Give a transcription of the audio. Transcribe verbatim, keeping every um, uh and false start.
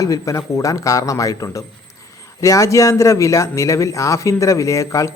വിൽപ്പന കൂടാൻ കാരണമായിട്ടുണ്ട്. രാജ്യാന്തര വില നിലവിൽ ആഭ്യന്തര വിലയേക്കാൾ.